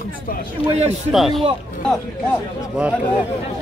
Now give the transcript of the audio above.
15. تبارك الله.